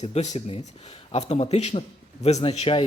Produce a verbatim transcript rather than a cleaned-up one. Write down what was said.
До сідниць автоматично визначає.